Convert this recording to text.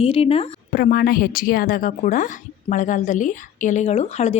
ನೀರಿನ ಪ್ರಮಾಣ ಹೆಚ್ಚಿಗೆ ಆದಾಗ ಕೂಡ ಮಳೆಗಾಲದಲ್ಲಿ ಎಲೆಗಳು ಹಳದಿ.